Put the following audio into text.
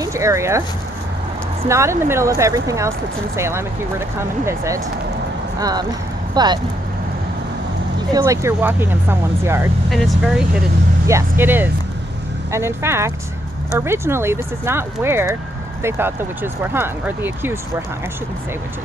Area. It's not in the middle of everything else that's in Salem if you were to come and visit. But you feel like you're walking in someone's yard. And it's very hidden. Yes, it is. And in fact, originally this is not where they thought the witches were hung, or the accused were hung. I shouldn't say witches.